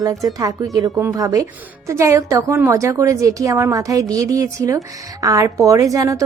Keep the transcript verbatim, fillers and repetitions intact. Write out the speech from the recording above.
লাগছে, থাকুক এরকমভাবে। তো যাই হোক, তখন মজা করে জেঠি আমার মাথায় দিয়ে দিয়েছিল। আর পরে জানো তো।